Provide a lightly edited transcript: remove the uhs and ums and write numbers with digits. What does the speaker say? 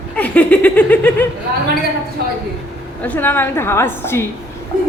লাল মাটি দেখাচ্ছে সবাইকে। বলছে না না, আমি তো হাসছি।